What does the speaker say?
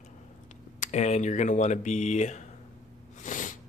And you're going to want to be